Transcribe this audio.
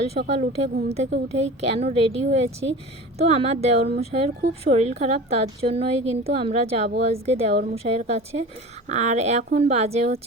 সকাল উঠে ঘুম থেকে উঠেই কেন রেডি হয়েছি, তো আমার দেওর মশাইয়ের খুব শরীর খারাপ, তার জন্যই কিন্তু আমরা যাব আজকে দেওর মশাইয়ের কাছে। আর এখন বাজে হচ্ছে।